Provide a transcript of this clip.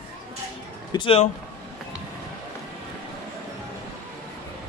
Goed zo.